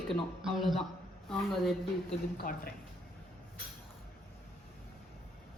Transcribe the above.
வைக்கணும், அவ்வளோதான். அவங்க அதை எப்படி இருக்குதுன்னு காட்டுறேன்.